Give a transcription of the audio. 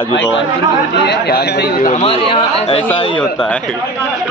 भाई कानपुर की होली है, ऐसा ही होता है हमारे यहाँ, ऐसा ही होता है।